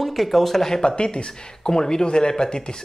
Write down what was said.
Que causa las hepatitis, como el virus de la hepatitis.